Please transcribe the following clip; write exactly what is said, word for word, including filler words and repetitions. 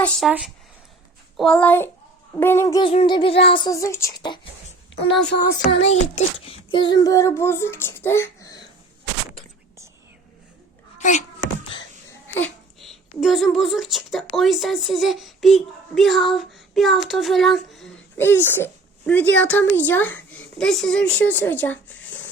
Arkadaşlar, vallahi benim gözümde bir rahatsızlık çıktı. Ondan sonra hastaneye gittik. Gözüm böyle bozuk çıktı. Heh. Heh. Gözüm bozuk çıktı. O yüzden size bir bir haf bir hafta falan neyse video atamayacağım. Bir de size bir şey söyleyeceğim.